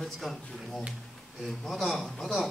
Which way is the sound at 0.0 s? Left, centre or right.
Centre.